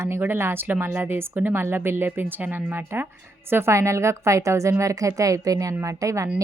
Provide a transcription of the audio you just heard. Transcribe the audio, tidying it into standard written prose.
అన్నీ కూడా లాస్ట్లో మళ్ళీ తీసుకుని మళ్ళీ బిల్ వేయించాను అనమాట. సో ఫైనల్గా 5000 వరకు అయితే అయిపోయినాయి అనమాట. ఇవన్నీ.